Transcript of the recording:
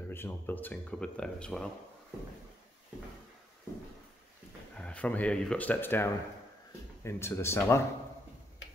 Original built-in cupboard there as well. From here you've got steps down into the cellar.